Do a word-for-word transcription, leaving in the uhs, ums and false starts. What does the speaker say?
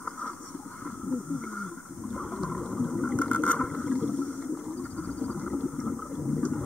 (no speech)